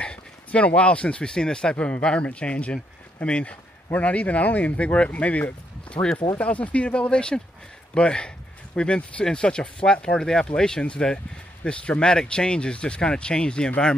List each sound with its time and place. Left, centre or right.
0.0 s speech: left